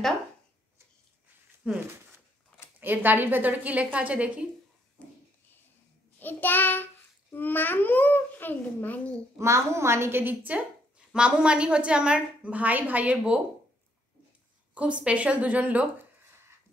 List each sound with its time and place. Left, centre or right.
1.6 s a woman's voice: right
2.8 s a woman's voice: right
5.0 s a sound: left
6.1 s child singing: left
7.3 s a child's voice: left
9.4 s a woman's voice: right
10.5 s a woman's voice: right
12.5 s a woman's voice: right
14.7 s a woman's voice: right